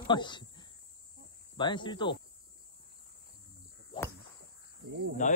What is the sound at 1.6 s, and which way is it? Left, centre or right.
Speech, centre.